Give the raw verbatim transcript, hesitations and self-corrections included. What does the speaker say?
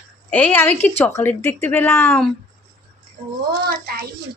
এই আমি কি চকলেট দেখতে পেলাম। ও তাই।